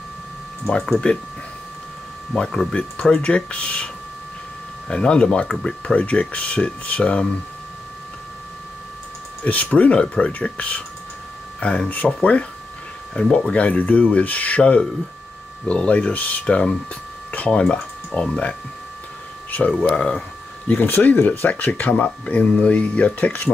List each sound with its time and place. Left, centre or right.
1.0 s speech: left
2.3 s speech: centre
5.9 s speech: left
9.4 s speech: left
14.6 s speech: left
16.4 s speech: left
19.5 s speech: left
21.0 s speech: left